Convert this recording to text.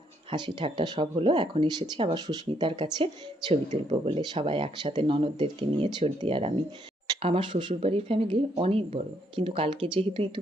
হাসি ঠাট্টা সব হলো। এখন এসেছি আবার সুস্মিতার কাছে ছবি তুলবো বলে, সবাই একসাথে ননদদেরকে নিয়ে, সর্দি আর আমি। আমার শ্বশুরবাড়ির ফ্যামিলি অনেক বড়, কিন্তু কালকে যেহেতু ইতু।